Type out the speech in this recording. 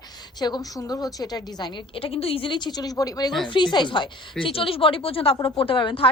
সেরকম সুন্দর হচ্ছে এটার ডিজাইন। এটা কিন্তু ইজিলি 46 বডি, মানে এগুলো ফ্রি সাইজ হয়, 46 বডি পর্যন্ত আপনারা পড়তে পারবেন।